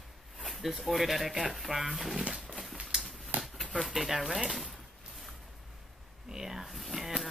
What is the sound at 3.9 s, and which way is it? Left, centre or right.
Speech, centre.